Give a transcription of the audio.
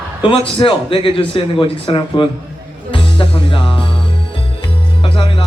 음악 주세요. 내게 줄 수 있는 거 오직 사랑뿐 시작합니다. 감사합니다.